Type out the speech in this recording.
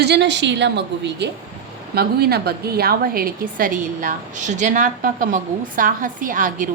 ಸೃಜನಶೀಲ ಮಗುವಿನ ಬಗ್ಗೆ ಯಾವ ಹೇಳಿಕೆ ಸರಿಯಿಲ್ಲ? ಸೃಜನಾತ್ಮಕ ಮಗುವು ಸಾಹಸಿ ಆಗಿರುವುದು.